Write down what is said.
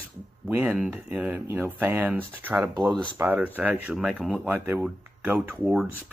Wind, you know, fans to try to blow the spiders to actually make them look like they would go towards